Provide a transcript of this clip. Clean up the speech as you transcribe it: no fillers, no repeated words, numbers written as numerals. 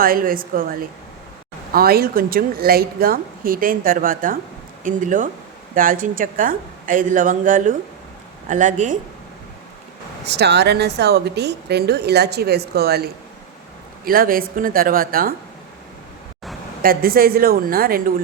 Oil వేసుకోవాలి. Oil కొంచెం లైట్గా హీట్ అయిన తర్వాత ఇందులో దాల్చిన చెక్క, 5 లవంగాలు, అలాగే స్టార్ అనాస 1, 2 ఇలాచీ వేసుకోవాలి. ఇలా వేసుకున్న తర్వాత పెద్ద సైజులో ఉన్న 2.